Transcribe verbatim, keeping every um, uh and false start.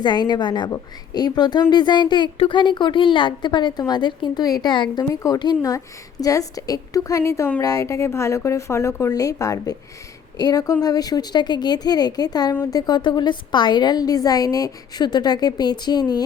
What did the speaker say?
ডিজাইনে বানাবো। এই প্রথম ডিজাইনটা একটুখানি কঠিন লাগতে পারে তোমাদের, কিন্তু এটা একদমই কঠিন নয়। জাস্ট একটুখানি তোমরা এটাকে ভালো করে ফলো করলেই পারবে। এরকমভাবে সূচটাকে গেঁথে রেখে তার মধ্যে কতগুলো স্পাইরাল ডিজাইনে সুতোটাকে পেঁচিয়ে নিয়ে।